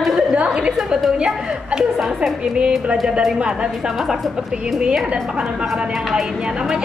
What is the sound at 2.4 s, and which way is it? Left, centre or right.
Speech, right.